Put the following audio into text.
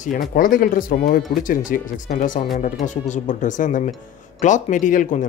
எனக்கு குழந்தைகள் ட்ரெஸ் ரொம்பவே பிடிச்சிருந்துச்சி. 600 700க்குலாம் super super dress. அந்த கிளாத் மெட்டீரியல் கொஞ்சம்.